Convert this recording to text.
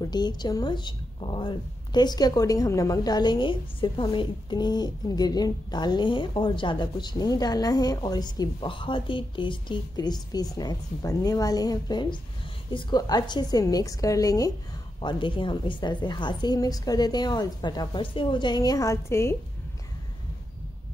1 चम्मच और टेस्ट के अकॉर्डिंग हम नमक डालेंगे। सिर्फ हमें इतने ही इंग्रेडिएंट डालने हैं और ज़्यादा कुछ नहीं डालना है। और इसकी बहुत ही tasty crispy snacks बनने वाले हैं फ्रेंड्स। इसको अच्छे से मिक्स कर लेंगे और देखिए हम इस तरह से हाथ से ही मिक्स कर देते हैं और फटाफट से हो जाएंगे हाथ से ही।